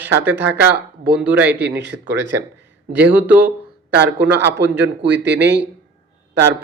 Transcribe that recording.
সাথে থাকা বন্ধুরা এটি নিশ্চিত করেছেন। যেহেতু তার কোনো আপনজন কুয়েতে নেই, তার।